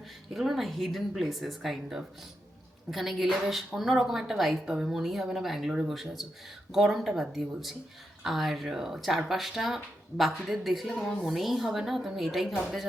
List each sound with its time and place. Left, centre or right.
0.3 s speech: centre